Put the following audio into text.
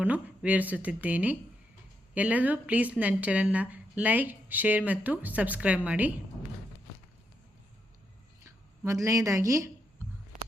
ವಿವರಿಸುತ್ತಿದ್ದೇನೆ. ಎಲ್ಲರೂ ಪ್ಲೀಸ್ ನನ್ನ ಚಾನಲ್ನ ಲೈಕ್, ಶೇರ್ ಮತ್ತು ಸಬ್ಸ್ಕ್ರೈಬ್ ಮಾಡಿ. ಮೊದಲನೇದಾಗಿ.